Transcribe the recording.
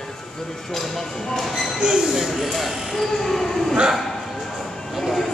It's a little shorter muscle. Same with the left.